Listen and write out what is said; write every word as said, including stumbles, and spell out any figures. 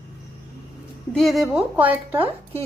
দিয়ে দেব কয়েকটা।